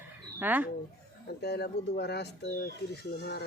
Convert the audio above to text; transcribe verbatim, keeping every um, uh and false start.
हा. हो. आणि त्याला बुधवार असतं कृष्ण महाराज.